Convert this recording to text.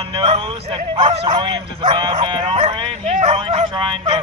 Knows that Officer Williams is a bad, bad hombre, and he's going to try and get